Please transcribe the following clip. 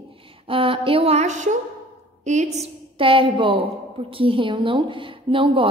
Eu acho it's terrible, porque eu não gosto.